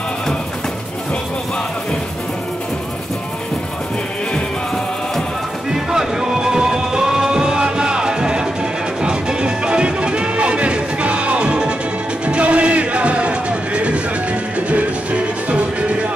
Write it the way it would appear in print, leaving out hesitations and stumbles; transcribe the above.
O coco maravilhoso de Ipanema. Se banhou na eterna. Esse aqui, este sou minha.